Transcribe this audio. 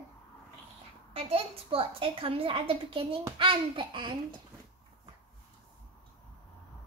And in sports, it comes at the beginning and the end.